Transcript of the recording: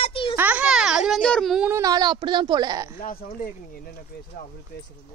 ஆஹா, அது வந்து ஒரு 3 4 அப்படிதான் போல. எல்லா சவுண்டும் கேட்கு. நீங்க என்னென்ன பேசுறது, அவர் பேசுறது.